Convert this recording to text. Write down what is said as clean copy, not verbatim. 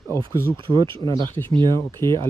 aufgesucht wird. Und dann dachte ich mir, okay,